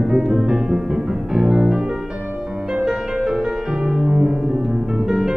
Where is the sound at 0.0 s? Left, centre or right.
Centre.